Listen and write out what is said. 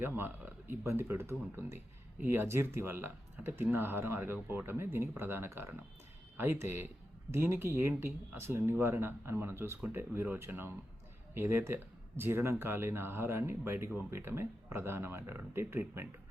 ఇబ్బంది పెడుతూ ఉంటుంది. ఈ అజీర్తి వల్ల అంటే తిన్న ఆహారం అరగకపోవటమే దీనికి ప్రధాన కారణం. అయితే దీనికి ఏంటి అసలు నివారణ అని మనం చూసుకుంటే విరోచనం, ఏదైతే జీర్ణం కాలేని ఆహారాన్ని బయటికి పంపించటమే ప్రధానమైనటువంటి ట్రీట్మెంట్.